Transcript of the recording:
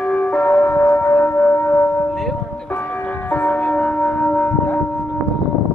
Leo te respetó, no se subió. ¿Ya?